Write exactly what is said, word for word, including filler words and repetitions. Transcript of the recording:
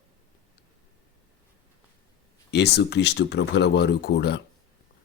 యేసుక్రీస్తు ప్రభుల వారు కూడా.